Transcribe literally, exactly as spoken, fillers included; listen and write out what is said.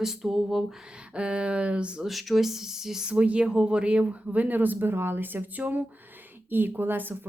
Використовував, е, з- щось своє говорив, ви не розбиралися в цьому. І колесо.